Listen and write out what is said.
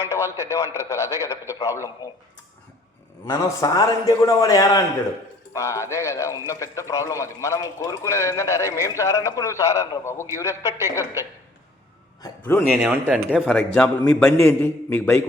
అంటే వాళ్ళు చెడ్డమంటారు సార్. అదే కదా పెద్ద ప్రాబ్లము. మనం సార్ అంటే కూడా వాడు ఏరా అంటాడు. అదే కదా ఉన్న పెద్ద ప్రాబ్లం అది. మనం కోరుకునేది ఏంటంటే, అరే మేము సార్ అన్నప్పుడు నువ్వు సార్ అనరా బాబు, give respect take respect. ఇప్పుడు నేనేమంటా అంటే, ఫర్ ఎగ్జాంపుల్ మీ బండి ఏంటి? మీకు బైక్.